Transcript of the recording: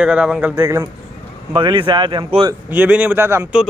अगर आप अंकल देख लें, बगली से आए थे, हमको ये भी नहीं बताया था, हम तो।